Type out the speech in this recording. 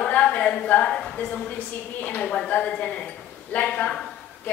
Per a educar des d'un principi en la igualtat de gènere, laica, que